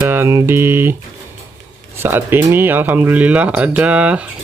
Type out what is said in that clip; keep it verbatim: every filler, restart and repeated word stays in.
Dan di saat ini alhamdulillah ada.